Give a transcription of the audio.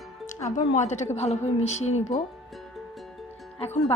আবার ময়দাটাকে ভালোভাবে মিশিয়ে নিব। এখন।